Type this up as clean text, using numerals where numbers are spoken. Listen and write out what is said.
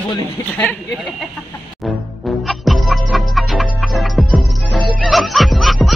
बोली दिखाएंगे।